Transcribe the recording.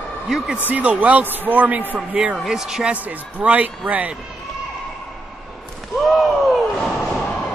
You can see the welts forming from here. His chest is bright red. Woo!